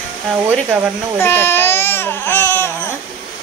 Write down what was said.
ഒരു കവറിന് ഒരു കട്ട എന്നുള്ളൊരു കണക്കിലാണ്.